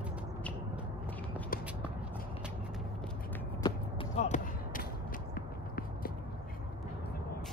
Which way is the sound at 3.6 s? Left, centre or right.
Left.